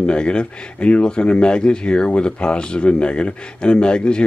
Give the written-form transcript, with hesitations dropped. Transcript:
Negative, and you're looking at a magnet here with a positive and negative, and a magnet here.